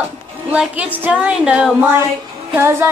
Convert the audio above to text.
Like it's dynamite, 'cause I.